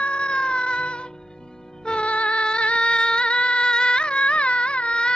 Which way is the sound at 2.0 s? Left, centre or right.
Left.